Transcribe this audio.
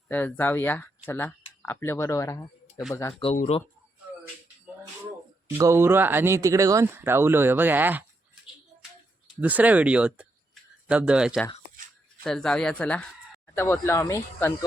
तर जाऊया, चला आपल्या बरोबर हा. तर बघा गौरव, गौरव आणि तिकडे कोण राहुल होय बघा दुसऱ्या व्हिडिओत धबधब्याच्या. तर जाऊया चला. आता पोचलो आम्ही.